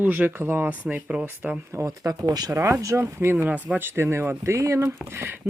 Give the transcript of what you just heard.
Дуже класний просто. От, також раджу. Він у нас, бачите, не один.